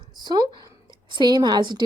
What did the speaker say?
So same as it.